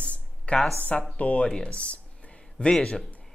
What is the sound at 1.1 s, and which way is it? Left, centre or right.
Speech, left.